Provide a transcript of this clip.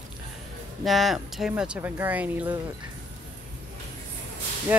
No, too much of a granny look. Yeah.